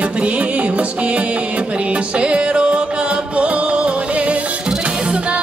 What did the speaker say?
При лужке, при широком поле.